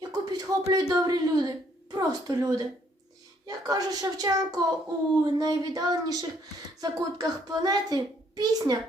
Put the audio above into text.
Яку підхоплюють добрі люди, просто люди. Як каже Шевченко, у найвіддаленіших закутках планети пісня.